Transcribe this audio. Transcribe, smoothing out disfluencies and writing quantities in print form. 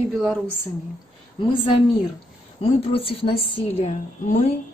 Белорусами. Мы за мир, мы против насилия, мы.